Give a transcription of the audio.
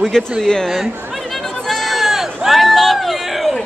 We get to the end. I love you!